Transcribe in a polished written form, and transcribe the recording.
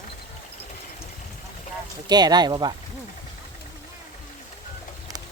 มันแก้ได้บ่ปะ?